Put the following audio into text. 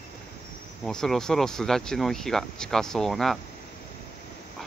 もうそろそろ巣立ちの日が近そうな。